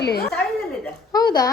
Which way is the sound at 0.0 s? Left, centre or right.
Left.